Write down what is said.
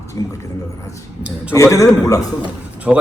지금 그렇게 생각을 하지. 네, 예전에는 몰랐어. 저.